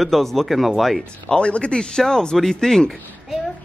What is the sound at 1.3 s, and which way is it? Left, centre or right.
Speech, left.